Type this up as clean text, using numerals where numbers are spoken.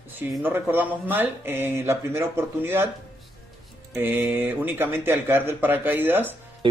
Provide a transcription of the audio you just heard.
Si no recordamos mal, en la primera oportunidad, únicamente al caer del paracaídas.